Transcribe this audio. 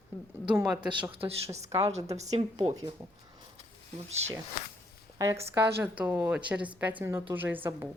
Думати, що хтось щось скаже, да всім пофігу. Вообще. А як скаже, то через 5 минут уже і забув.